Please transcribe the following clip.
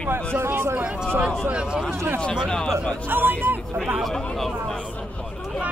So Oh, I know.